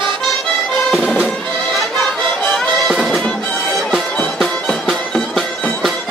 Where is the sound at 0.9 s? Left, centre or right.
Centre.